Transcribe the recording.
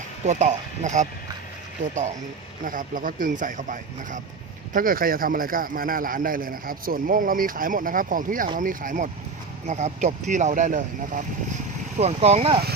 ตัวต่อนะครับ ตัวต่อนะครับแล้วก็กึงใส่เข้าไปนะครับ ถ้าเกิดใครจะทำอะไรก็มาหน้าร้านได้เลยนะครับ ส่วนโม่งเรามีขายหมดนะครับ ของทุกอย่างเรามีขายหมด นะครับ จบที่เราได้เลยนะครับ ส่วนกองก็